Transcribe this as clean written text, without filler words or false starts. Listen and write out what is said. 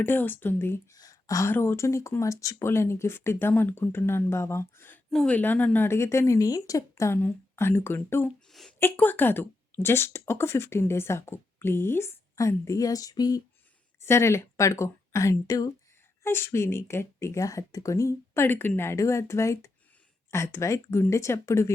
Birthday వస్తుంది. ఆ రోజు నీకు మర్చిపోలేని గిఫ్ట్ ఇద్దాం అనుకుంటున్నాను బావా. నువ్వు ఇలా నన్ను అడిగితే నేనేం చెప్తాను అనుకుంటూ, ఎక్కువ కాదు, జస్ట్ ఒక 15 డేస్ ఆకు ప్లీజ్ అంది అశ్వి. సరేలే పడుకో అంటూ అశ్విని గట్టిగా హత్తుకొని పడుకున్నాడు అద్వైత్. అద్వైత్ గుండె చప్పుడు.